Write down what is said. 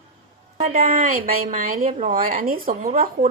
เมื่อได้ใบไม้เรียบร้อย อันนี้สมมุติว่าครู